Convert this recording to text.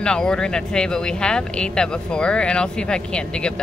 Not ordering that today, but we have ate that before, and I'll see if I can't dig up